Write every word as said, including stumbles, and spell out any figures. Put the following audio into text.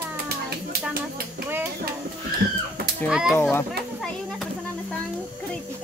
Así están las sorpresas. A las Sí, todo va. Sorpresas ahí unas personas me estaban criticando.